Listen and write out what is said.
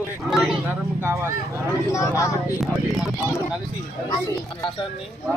ప్రారంభం కావాలి. కాబట్టి కలిసి రాష్ట్రాన్ని.